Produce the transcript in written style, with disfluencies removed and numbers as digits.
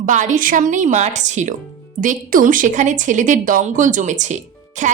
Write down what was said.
বাড়ির সামনেই মাঠ ছিল। দেখতুম সেখানে ছেলেদের দঙ্গল জমেছে।